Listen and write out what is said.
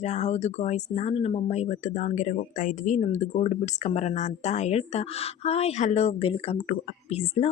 ಹೌದು ಗಾಯ್ಸ್, ನಾನು ನಮ್ಮಮ್ಮ ಇವತ್ತು ದಾವಣಗೆರೆಗೆ ಹೋಗ್ತಾ ಇದ್ವಿ. ನಮ್ಮದು ಗೋಲ್ಡ್ ಬಿಡಿಸ್ಕೊಂಬರೋಣ ಅಂತ ಹೇಳ್ತಾ, hi, hello, welcome to Appi's.